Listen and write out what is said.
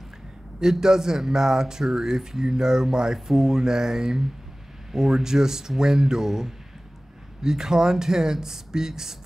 It doesn't matter if you know my full name or just Wendell. The content speaks.